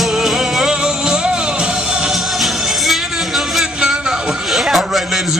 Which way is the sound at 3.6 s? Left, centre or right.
Centre.